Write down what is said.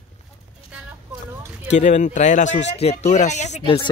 Quieren traer a sus criaturas del